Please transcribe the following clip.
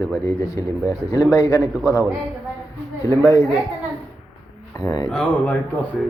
পারি। এই যে সেলিম ভাই আসছে। সেলিম ভাই, এখানে একটু কথা বলেন। সেলিম ভাই, এই যে, হ্যাঁ। লাইট আছে।